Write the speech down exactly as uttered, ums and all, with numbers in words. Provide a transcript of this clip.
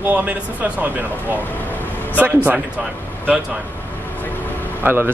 Well, I mean, it's the first time I've been on a vlog. No, Second time. Second time. Third time. I love this.